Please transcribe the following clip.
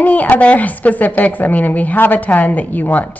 Any other specifics? I mean, we have a ton that you want.